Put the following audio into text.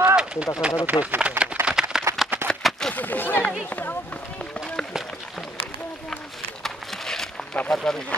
Lintasan satu dus.